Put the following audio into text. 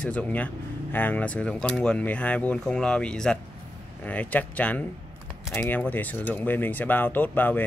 Sử dụng nhá. Hàng là sử dụng con nguồn 12V, không lo bị giật. Đấy, chắc chắn anh em có thể sử dụng, bên mình sẽ bao tốt bao bền.